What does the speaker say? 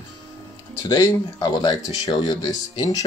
Today I would like to show you this